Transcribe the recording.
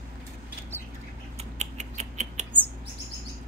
(no speech)